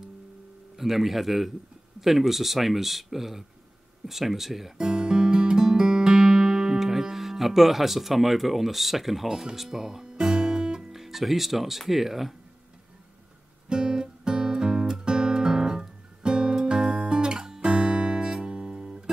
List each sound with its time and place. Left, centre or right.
0.7 s speech: centre
4.7 s music: right
10.9 s speech: centre
13.7 s music: right
17.1 s guitar: right
18.4 s music: right